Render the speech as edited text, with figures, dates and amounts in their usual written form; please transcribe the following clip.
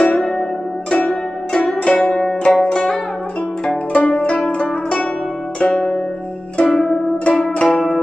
(no speech)